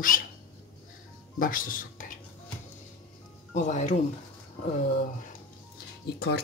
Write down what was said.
Baš su super. Ovaj rum i.